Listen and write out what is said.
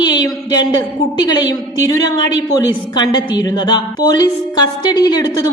യെയും രണ്ട് കുട്ടികളെയും തിരൂരങ്ങാടി പോലീസ് കണ്ടെത്തിയിരുന്നത്. പോലീസ് കസ്റ്റഡിയിലെടുത്തതു.